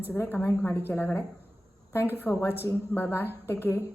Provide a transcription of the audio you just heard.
ಅನಿಸಿದ್ರೆ ಕಮೆಂಟ್ ಮಾಡಿ ಕೆಳಗಡೆ. Thank you for watching. Bye bye, take care.